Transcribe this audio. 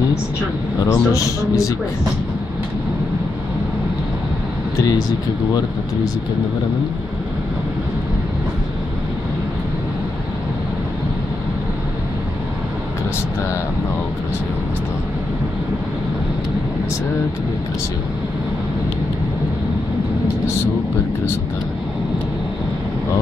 Ромеш език. Три езика говорят на три езика едновременно. Красота, много красиво место. Навсякъде е красиво. Супер красота.